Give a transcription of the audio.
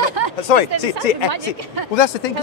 Sorry, see. Well, that's the thing.